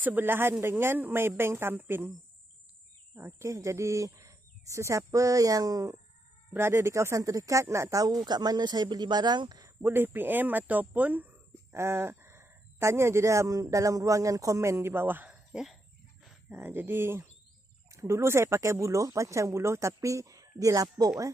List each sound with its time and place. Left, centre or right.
0.0 s speech: right
3.2 s speech: right
6.5 s speech: right
8.1 s a woman's voice: right
9.8 s speech: right
11.7 s speech: right
15.3 s a sound: centre
16.4 s speech: right